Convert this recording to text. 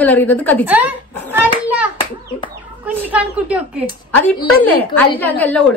എറിയുന്നത് കതിച്ചു. അല്ല, കുഞ്ഞിക്കാൺകുട്ടിയൊക്കെ. അത് ഇപ്പല്ലേ? അല്ല, അങ്ങല്ല ഓള്.